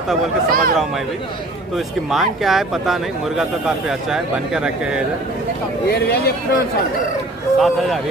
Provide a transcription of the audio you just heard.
बोल के समझ रहा हूँ मैं भी। तो इसकी मांग क्या है पता नहीं। मुर्गा तो काफ़ी अच्छा है, बन के रखे हैं इधर। 7,000।